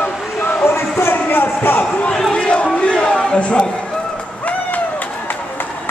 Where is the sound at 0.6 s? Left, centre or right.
Left.